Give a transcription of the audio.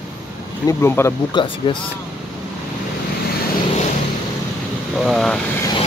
Ini belum pada buka sih guys. Wah.